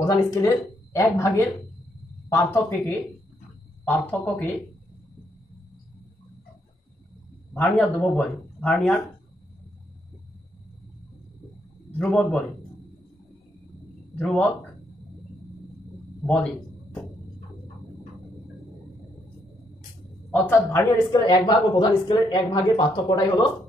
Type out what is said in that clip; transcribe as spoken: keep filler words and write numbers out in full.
প্রধান স্কেলের এক ভাগের পার্থক্যকে পার্থক্যকে ভার্নিয়ার ধ্রুবক বলে, ভার্নিয়ার ধ্রুবক বলে, ধ্রুবক বলে। অর্থাৎ ভার্নিয়ার স্কেলের এক ভাগ ও প্রধান স্কেলের এক ভাগের পার্থক্যটাই হলো।